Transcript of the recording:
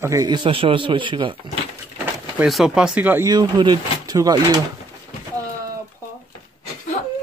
Okay, Isa, show us what you got. Wait, so Posse got you? Who got you? Paul.